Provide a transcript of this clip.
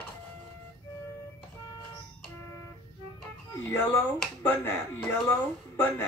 Yellow banana, yellow banana.